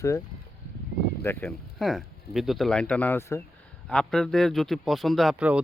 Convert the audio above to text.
দেখেন, হ্যাঁ, বিদ্যুতের লাইন টানা আছে। আপনাদের যদি পছন্দ হয় আপনারা।